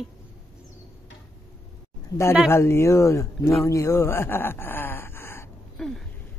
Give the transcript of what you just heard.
दारी फाल्ने हो, नुहाउने हो।